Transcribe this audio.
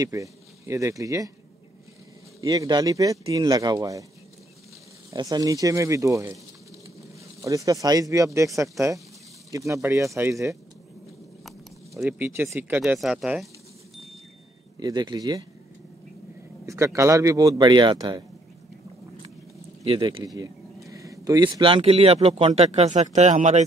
पे ये देख लीजिए, एक डाली पे 3 लगा हुआ है, ऐसा नीचे में भी 2 है। और इसका साइज़ भी आप देख सकते हैं कितना बढ़िया साइज़ है। और ये पीछे सिक्का जैसा आता है, ये देख लीजिए। इसका कलर भी बहुत बढ़िया आता है, ये देख लीजिए। तो इस प्लांट के लिए आप लोग कांटेक्ट कर सकते हैं हमारा।